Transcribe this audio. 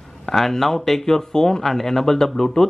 And now take your phone and enable the Bluetooth.